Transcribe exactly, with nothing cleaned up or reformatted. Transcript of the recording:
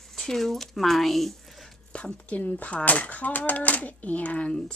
To my pumpkin pie card, and